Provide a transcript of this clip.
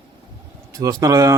చూస్తున్నారు కదా.